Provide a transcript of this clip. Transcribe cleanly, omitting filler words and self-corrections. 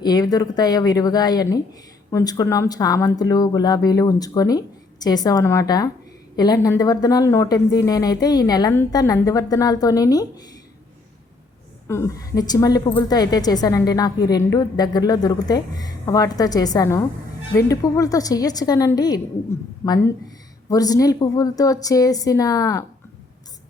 ఏవి దొరుకుతాయో విరివిగా అవన్నీ ఉంచుకున్నాం. చామంతులు, గులాబీలు ఉంచుకొని చేసామన్నమాట. ఇలా నందివర్ధనాలు 108. నేనైతే ఈ నెలంతా నందివర్ధనాలతోనే నిచ్చిమల్లి పువ్వులతో అయితే చేశానండి. నాకు ఈ రెండు దగ్గరలో దొరికితే వాటితో చేశాను. వెండి పువ్వులతో చెయ్యొచ్చు కానండి, ఒరిజినల్ పువ్వులతో చేసిన.